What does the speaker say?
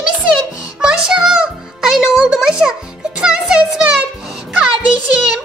Misin? Maşa. Ay ne oldu Maşa? Lütfen ses ver. Kardeşim.